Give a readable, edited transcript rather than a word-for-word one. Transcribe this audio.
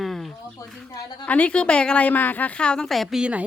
อ๋อฝนทิ้งท้ายแล้วก็ อันนี้คือแบกอะไรมาคะข้าวตั้งแต่ปีไหน